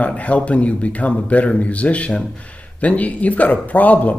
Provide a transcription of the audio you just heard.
Not helping you become a better musician, then you've got a problem.